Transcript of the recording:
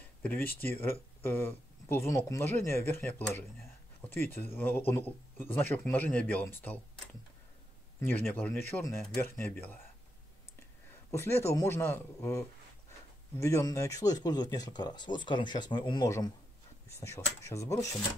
Перевести ползунок умножения в верхнее положение. Вот видите, значок умножения белым стал. Нижнее положение черное, верхнее белое. После этого можно введенное число использовать несколько раз. Вот, скажем, сейчас мы умножим. Сначала сейчас сбросим.